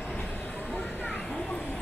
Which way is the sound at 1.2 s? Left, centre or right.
Left.